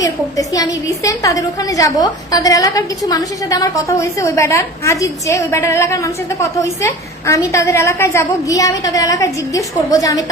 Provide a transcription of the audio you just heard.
বের করতেছি। আমি রিসেন্ট তাদের ওখানে যাব, তাদের এলাকার কিছু মানুষের সাথে আমার কথা হয়েছে, ওই ব্যাটার আজিজ যে ওই ব্যাটার এলাকার মানুষের সাথে কথা হয়েছে। আমি তাদের এলাকায় যাব, গিয়ে আমি তাদের এলাকায় জিজ্ঞেস করবো যে আমি।